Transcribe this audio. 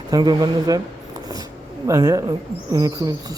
당동반에서 아니라.